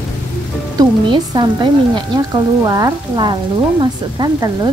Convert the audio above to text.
Tumis sampai minyaknya keluar, lalu masukkan telur.